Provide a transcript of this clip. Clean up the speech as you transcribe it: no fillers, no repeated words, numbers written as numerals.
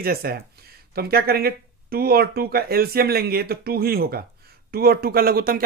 जैसा है। तो हम क्या करेंगे, 2 और 2 का एलसीएम लेंगे तो 2 ही होगा। 2 और 2 का लघुत्तम क्या।